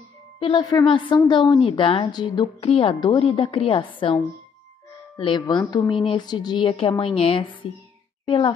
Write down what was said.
pela afirmação da unidade do Criador e da criação. Levanto-me neste dia que amanhece, pela